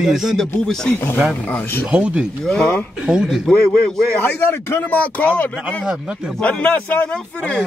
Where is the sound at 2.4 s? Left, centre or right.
Centre.